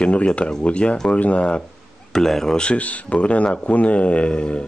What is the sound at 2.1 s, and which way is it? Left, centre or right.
Speech, centre.